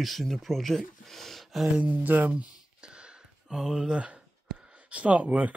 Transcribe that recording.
In the project, and I'll start work.